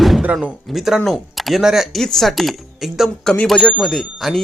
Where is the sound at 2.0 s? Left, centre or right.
Centre.